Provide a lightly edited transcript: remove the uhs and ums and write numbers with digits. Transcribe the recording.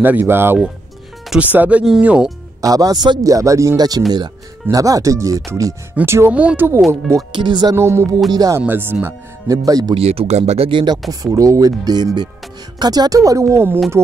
Bibaawo. Tusabe nnyo abasajja abalinga Kimera nabo ate gyetuli nti omuntu bw'okkiriza n'omubuulira amazima, ne Bayibuli etugamba gagenda kukufuula ow'eddembe. Kati ate waliwo omuntu.